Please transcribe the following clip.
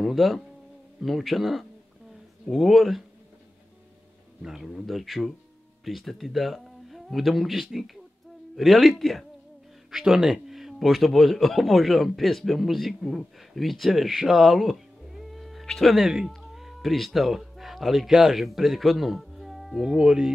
Ponuda, novčana, ugovor, naravno da ću pristati da budem učesnik realitija. Što ne? Pošto obožavam pesme, muziku, viceve, šalu, što ne bi pristao. Ali kažem, prethodno ugovor.